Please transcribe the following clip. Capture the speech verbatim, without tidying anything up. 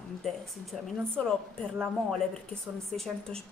Sinceramente, non solo per la mole, perché sono seicento.